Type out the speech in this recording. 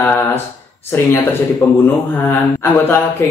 Seringnya terjadi pembunuhan. Anggota geng.